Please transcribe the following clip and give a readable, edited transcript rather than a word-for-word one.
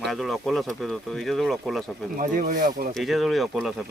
माझ्याजवळ अकोला सफेद होतो, याच्याजवळ अकोला सफेद होतो, माझे अकोला. याच्याजवळ अकोला सफेद.